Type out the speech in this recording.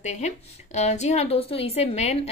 हैं। जी हाँ दोस्तों, इसे मैन।